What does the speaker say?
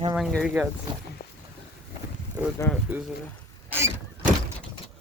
Hemen geri geldi zaten. Gördüğünüz üzere.